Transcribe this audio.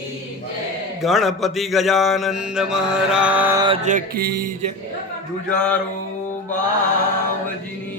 ગણપતિ ગજાનંદ મહારાજ કી જય. જુજારો બાવજીની.